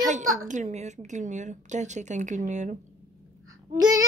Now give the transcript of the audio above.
Hayır, gülmüyorum, gülmüyorum. Gerçekten gülmüyorum.